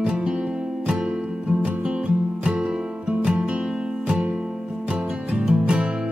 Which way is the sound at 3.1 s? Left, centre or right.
Right.